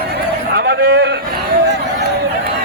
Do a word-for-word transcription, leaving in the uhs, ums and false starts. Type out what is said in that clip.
আমাদের।